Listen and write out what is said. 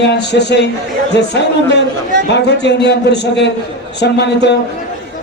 শেষেই যে 6 নম্বর বাঘট ইউনিয়ন পরিষদের সম্মানিত।